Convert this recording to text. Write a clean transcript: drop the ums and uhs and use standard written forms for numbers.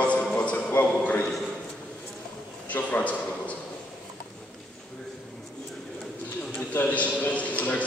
2022 в Україні. Шафранський, будь ласка. Віталій Шафранський, фракція.